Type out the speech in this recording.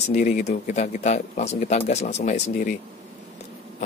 sendiri gitu. Kita langsung kita gas langsung naik sendiri.